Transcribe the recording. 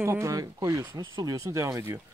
Toprağa koyuyorsunuz, suluyorsunuz, devam ediyor.